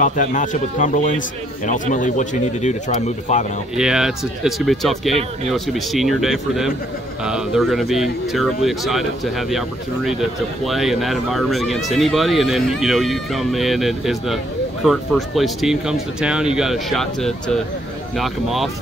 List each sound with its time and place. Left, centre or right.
0.0 s speech: left
3.7 s speech: centre